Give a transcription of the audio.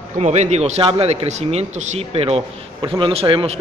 Como ven, digo, se habla de crecimiento, sí, pero por ejemplo no sabemos.